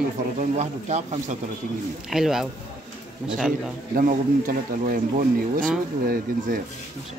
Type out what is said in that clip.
الفردان لوحده بتاعه ب 35 جنيه. حلو قوي ما شاء الله. ده موجود من ثلاث ألوان، بني واسود وجنزير. ما شاء.